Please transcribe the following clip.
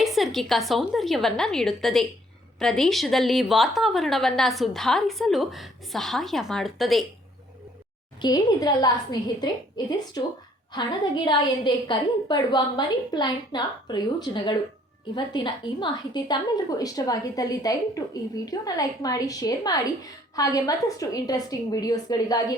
ನೈಸರ್ಗಿಕ ಸೌಂದರ್ಯವನ್ನು ನೀಡುತ್ತದೆ. ಪ್ರದೇಶದಲ್ಲಿ ವಾತಾವರಣವನ್ನು ಸುಧಾರಿಸಲು ಸಹಾಯ ಮಾಡುತ್ತದೆ. ಕೇಳಿದ್ರಲ್ಲ ಸ್ನೇಹಿತರೆ, ಇದಿಷ್ಟು ಹಣದ ಗಿಡ ಎಂದೇ ಕರೆಯಲ್ಪಡುವ ಮನಿ ಪ್ಲಾಂಟ್ನ ಪ್ರಯೋಜನಗಳು. ಇವತ್ತಿನ ಈ ಮಾಹಿತಿ ತಮ್ಮೆಲ್ಲರಿಗೂ ಇಷ್ಟವಾಗಿದ್ದಲ್ಲಿ ದಯವಿಟ್ಟು ಈ ವಿಡಿಯೋನ ಲೈಕ್ ಮಾಡಿ, ಶೇರ್ ಮಾಡಿ. ಹಾಗೆ ಮತ್ತಷ್ಟು ಇಂಟ್ರೆಸ್ಟಿಂಗ್ ವಿಡಿಯೋಸ್ಗಳಿಗಾಗಿ.